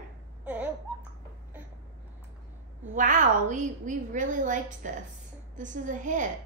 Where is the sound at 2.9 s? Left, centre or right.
Right.